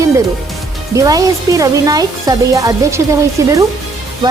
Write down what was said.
ಎಂದರು. ಡಿವೈಎಸ್ಪಿ ರವಿನಾಯ್ಕ್ ಸಭೆಯ ಅಧ್ಯಕ್ಷತೆ ವಹಿಸಿದರು.